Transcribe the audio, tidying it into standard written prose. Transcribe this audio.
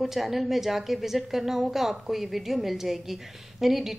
Channel में जाके visit करना होगा, आपको ये वीडियो मिल जाएगी। यानी।